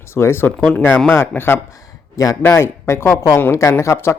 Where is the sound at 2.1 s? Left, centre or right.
Left.